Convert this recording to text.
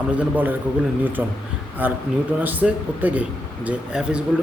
আমরা জানি বলের একক হলো নিউটন। আর নিউটন আসছে কোত্থেকে? যে F is equal.